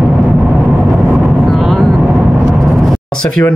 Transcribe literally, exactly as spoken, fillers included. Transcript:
So if you